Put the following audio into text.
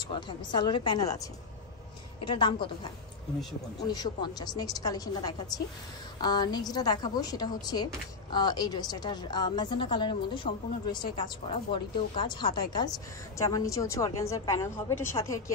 করা থাকবে, সালোয়ারে প্যানেল আছে। এটার দাম কত ভাই? 1950। 1950। নেক্সট কালেকশনটা দেখাচ্ছি। নেক্সট যেটা দেখাবো সেটা হচ্ছে এই ড্রেসটা। এটা ম্যাজেন্টা কালারের মধ্যে সম্পূর্ণ ড্রেসটাই কাজ করা, বডিতেও কাজ, হাতায় কাজ, জামার নিচে হচ্ছে অর্গানজার প্যানেল হবে। এটার সাথে আর কি।